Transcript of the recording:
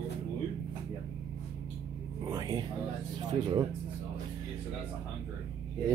Blue. Yep. Oh yeah, feels alright. Yeah, so that's 100.